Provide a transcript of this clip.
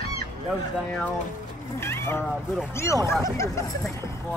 Goes down a little hill right here that takes people.